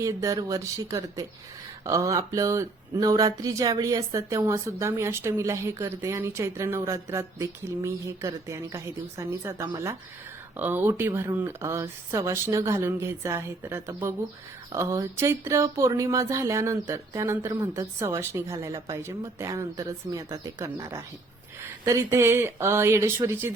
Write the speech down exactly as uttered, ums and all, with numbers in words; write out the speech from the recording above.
हे दरवर्षी करते. अ, आपलं नवरात्री ज्यावेळी असतात तेव्हा सुद्धा मी अष्टमीला हे करते आणि चैत्र नवरात्रात देखील मी हे करते. आणि काही दिवसांनीच आता मला अ, ओटी भरून अ, सवाष्ण घालून घ्यायचं आहे. तर आता बघू, अ, चैत्र पौर्णिमा झाल्यानंतर त्यानंतर म्हणतात सवाष्णी घालायला पाहिजे, मग त्यानंतरच मी आता ते करणार आहे. तर इथे अ, येडेश्वरीची.